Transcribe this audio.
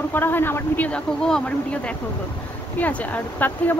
করা হয় না, আমার ভিডিও দেখো গো, আমার ভিডিও দেখো গো, ঠিক আছে। আর তার থেকে